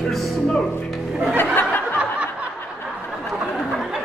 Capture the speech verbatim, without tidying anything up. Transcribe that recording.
There's smoke.